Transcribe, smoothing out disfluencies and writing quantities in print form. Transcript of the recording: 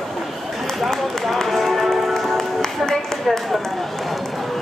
So, ladies and gentlemen.